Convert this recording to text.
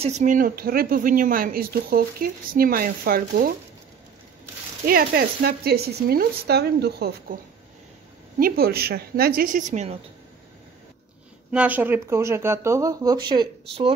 10 минут рыбу вынимаем из духовки, снимаем фольгу и опять на 10 минут ставим в духовку. Не больше, на 10 минут. Наша рыбка уже готова. В общей сложности.